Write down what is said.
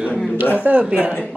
Well, that would be an